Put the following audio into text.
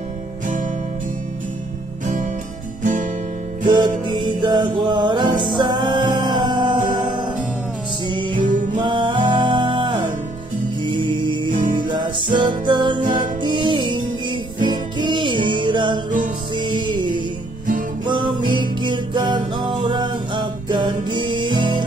Ketidakwarasan, siuman, gila setengah tinggi, fikiran rungsing, memikirkan orang akan gila.